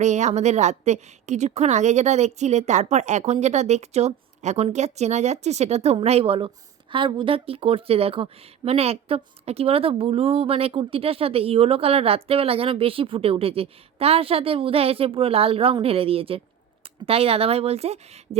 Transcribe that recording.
আমাদের রাত্রে কিছুক্ষণ আগে যেটা দেখছিলে, তারপর এখন যেটা দেখছো, এখন কি আর চেনা যাচ্ছে সেটা তোমরাই বলো। আর বুধা কি করছে দেখো, মানে এক তো কী বলতো, ব্লু মানে কুর্তিটার সাথে ইয়েলো কালার রাত্রেবেলা যেন বেশি ফুটে উঠেছে, তার সাথে বুধা এসে পুরো লাল রং ঢেলে দিয়েছে। তাই দাদাভাই বলছে যে।